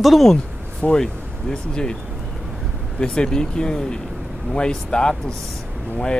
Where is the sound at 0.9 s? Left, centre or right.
Centre.